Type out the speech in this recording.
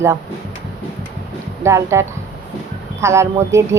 ডালটা থালার মধ্যে।